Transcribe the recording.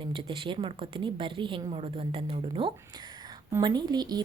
ನಿಮ್ಮ ಜೊತೆ ಶೇರ್ ಮಾಡ್ಕೋತೀನಿ. ಬರ್ರಿ, ಹೆಂಗೆ ಮಾಡೋದು ಅಂತ ನೋಡೋಣ. ಮನೇಲಿ ಈ